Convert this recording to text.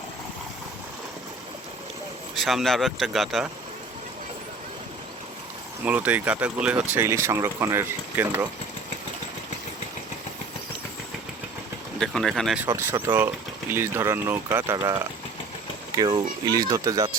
সামনে আরও একটা গাটা। মূলত এই গাটাগুলো হচ্ছে ইলিশ সংরক্ষণের কেন্দ্র। দেখুন এখানে শত শত ইলিশ ধরার নৌকা, তারা কেউ ইলিশ ধরতে যাচ্ছে।